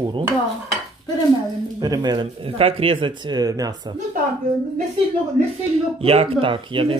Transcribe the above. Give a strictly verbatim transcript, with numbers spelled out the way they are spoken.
Да. Перемелимо її. Перемелим. Как резать э, мясо? Ну так, не сильно, не сильно крупно Як так? Я і не